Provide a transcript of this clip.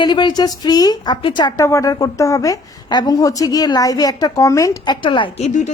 Delivery charge free, আপনি 4টা order করতে হবে এবং হচ্ছে গিয়ে লাইভে একটা কমেন্ট, একটা লাইক, এই দুইটা।